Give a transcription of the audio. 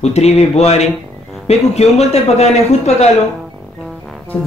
उतरी हुई बुआरी मेरे को क्यों बोलते पकाने, खुद पका लो।